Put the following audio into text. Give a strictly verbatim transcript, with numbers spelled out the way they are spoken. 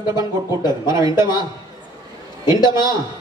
కొట్టుకుంటుంది. మనం వింటామా? వింటామా?